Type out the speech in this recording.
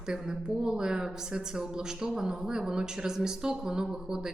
Спортивне поле, все це облаштовано, але воно через місток, воно виходить.